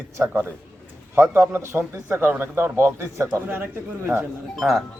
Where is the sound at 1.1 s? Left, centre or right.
Right.